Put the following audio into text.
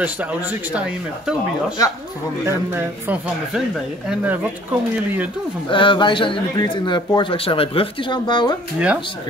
Beste ouders, ik sta hier met Tobias. Ja, van Van de Ven ben je. En wat komen jullie hier doen vandaag? Wij zijn in de buurt in Poortwijk zijn wij bruggetjes aan het bouwen. Ja? Dus die kun